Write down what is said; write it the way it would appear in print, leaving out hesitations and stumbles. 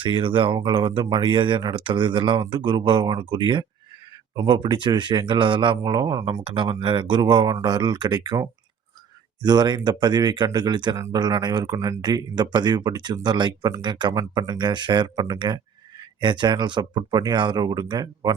செய்கிறது, அவங்கள வந்து மரியாதையாக நடத்துறது, இதெல்லாம் வந்து குரு பகவானுக்குரிய ரொம்ப பிடிச்ச விஷயங்கள். அதெல்லாம் மூலம் நமக்கு நம்ம குரு பகவானோட அருள் கிடைக்கும். இதுவரை இந்த பதிவை கண்டுகளித்த நண்பர்கள் அனைவருக்கும் நன்றி. இந்த பதிவு பிடிச்சிருந்தால் லைக் பண்ணுங்கள், கமெண்ட் பண்ணுங்கள், ஷேர் பண்ணுங்கள். என் சேனல் சப்போர்ட் பண்ணி ஆதரவு கொடுங்க.